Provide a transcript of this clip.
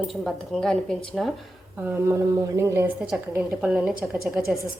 కొంచెం బద్ధకంగా అనిపించినా మనం మార్నింగ్ లేస్తే చక్కగా ఇంటి పనులన్నీ చక్కచక్క చేసేసుకో.